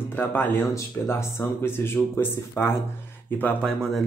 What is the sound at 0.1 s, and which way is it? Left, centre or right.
Speech, left.